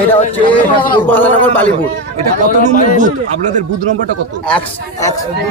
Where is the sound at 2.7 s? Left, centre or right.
Left.